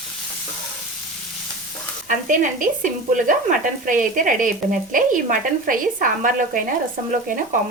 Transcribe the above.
అంతేనండి, సింపుల్గా mutton fry అయితే రెడీ అయిపోయినట్లే. ఈ మటన్ ఫ్రై సాంబార్లోకైనా రసంలోకైనా.